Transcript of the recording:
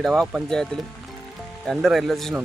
ഇടവ പഞ്ചായത്തിലും 2 റെയിൽവേ സ്റ്റേഷനുണ്ട്.